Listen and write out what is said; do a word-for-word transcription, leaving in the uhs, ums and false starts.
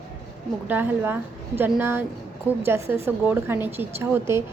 मूगडाळ हलवा ज्यांना खूप जास्त असं गोड खाण्याची इच्छा होते.